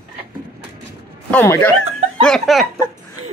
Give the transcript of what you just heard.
Oh my god.